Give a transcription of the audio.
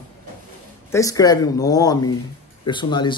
Até escrevem o nome, personalizam.